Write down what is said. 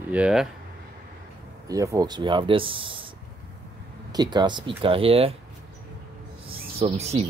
Yeah, folks, we have this kicker speaker here, some CV.